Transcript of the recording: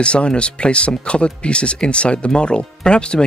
Designers placed some colored pieces inside the model, perhaps to make